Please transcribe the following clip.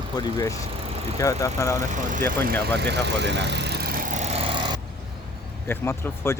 পরিবেশ, এটা হয়তো আপনারা অনেক সময় দেখইন না বা দেখা পড়ে না। একমাত্র ফজর।